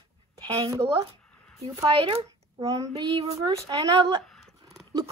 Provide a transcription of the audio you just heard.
Tangela, Dewpider, Rumby Reverse, and a